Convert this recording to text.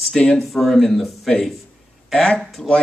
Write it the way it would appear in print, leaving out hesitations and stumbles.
Stand firm in the faith. Act like